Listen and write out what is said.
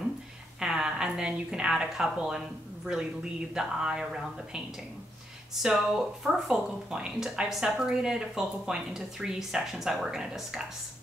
And then you can add a couple and really lead the eye around the painting. So for focal point, I've separated focal point into three sections that we're going to discuss.